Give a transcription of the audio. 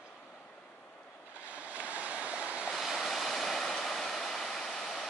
(no speech)